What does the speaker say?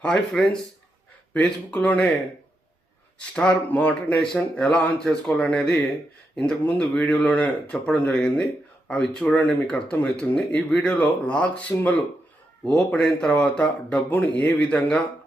Hi friends, ఫేస్బుక్లోనే star monetisation ఎలా on చేసుకోవాలనేది ఇంతకుముందు వీడియోలోనే చెప్పడం జరిగింది. అవి చూడండి, మీకు అర్థమవుతుంది. ఈ వీడియోలో lock symbol open అయిన తర్వాత డబ్బును ఏ విధంగా